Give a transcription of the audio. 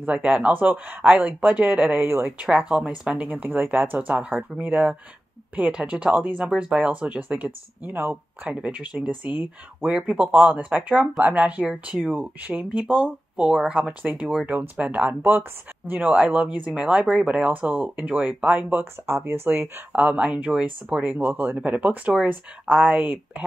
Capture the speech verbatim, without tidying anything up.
Like that. And also I like budget and I like track all my spending and things like that, so it's not hard for me to pay attention to all these numbers, but I also just think it's, you know, kind of interesting to see where people fall on the spectrum. I'm not here to shame people for how much they do or don't spend on books. You know, I love using my library, but I also enjoy buying books, obviously. Um, I enjoy supporting local independent bookstores. I